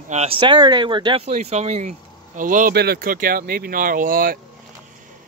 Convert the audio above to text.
Saturday, we're definitely filming a little bit of cookout, maybe not a lot.